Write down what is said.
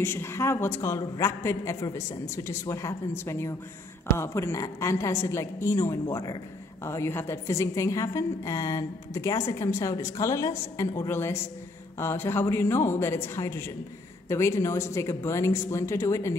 You should have what's called rapid effervescence, which is what happens when you put an antacid like Eno in water. You have that fizzing thing happen, and the gas that comes out is colorless and odorless. So how would you know that it's hydrogen? The way to know is to take a burning splinter to it and